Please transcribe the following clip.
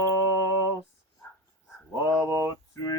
Слава Отцю.